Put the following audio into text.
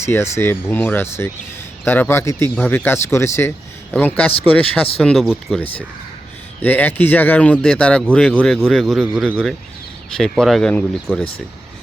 আছে, ভ্রমর আছে, তারা প্রাকৃতিকভাবে কাজ করেছে এবং কাজ করে স্বাচ্ছন্দ্য বোধ করেছে। যে একই জায়গার মধ্যে তারা ঘুরে ঘুরে ঘুরে ঘুরে ঘুরে ঘুরে সেই পরাগায়নগুলি করেছে।